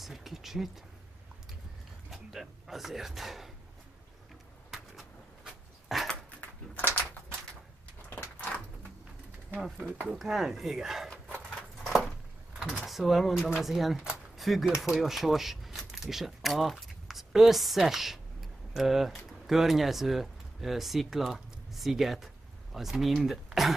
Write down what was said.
Egy kicsit, de azért. Föl tudok állni? Igen. Na, szóval mondom, ez ilyen függő folyosós, és az összes környező szikla, sziget, az mind.